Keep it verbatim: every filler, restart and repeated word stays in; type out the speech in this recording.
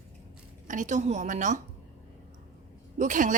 อันนี้ตัวหัวมันเนาะ ดูแข็งแรง